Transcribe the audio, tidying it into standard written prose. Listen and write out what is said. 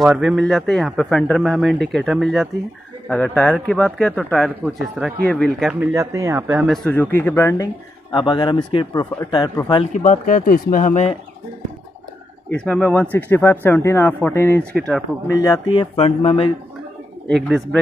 और भी मिल जाती है। यहाँ पे फेंडर में हमें इंडिकेटर मिल जाती है। अगर टायर की बात करें तो टायर कुछ इस तरह की है, व्हील कैप मिल जाती है। यहाँ पे हमें सुजुकी की ब्रांडिंग। अब अगर हम इसकी टायर प्रोफाइल की बात करें तो इसमें हमें 165 17 R 14 inch की टायर मिल जाती है। फ्रंट में हमें एक डिस्क ब्रेक।